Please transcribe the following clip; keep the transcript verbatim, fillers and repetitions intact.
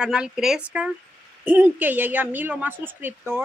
Canal crezca, que llegue a mil o más suscriptores.